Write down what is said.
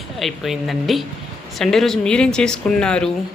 అయిపోయిందండి. సండే రోజు మీరేం చేసుకున్నారు?